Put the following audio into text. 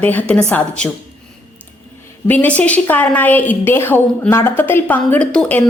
അദ്ദേഹത്തിന് സാധിച്ചു. ഭിന്നശേഷിക്കാരനായ ഇദ്ദേഹവും നടത്തത്തിൽ പങ്കെടുത്തു എന്ന്.